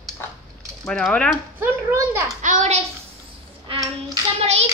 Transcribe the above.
Bueno, ahora. Son rondas. Ahora es Samurai.